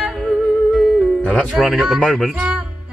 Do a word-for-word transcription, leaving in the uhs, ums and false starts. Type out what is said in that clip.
Now that's running at the moment.